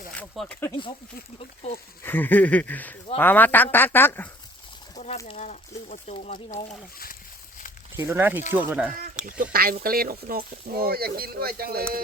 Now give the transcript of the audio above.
พอก็เลยยกยกโป มามาตักตักตัก ก็ทำอย่างนั้นอ่ะลืมเอาโจงมาพี่น้องกันเลย ทีรู้นะทีจวกด้วยนะ จุกตายมันก็เล่นออกนอก โอ้อยากกินด้วยจังเลย